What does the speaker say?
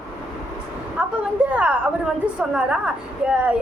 அப்போ வந்து அவர் வந்து சொன்னாராம்.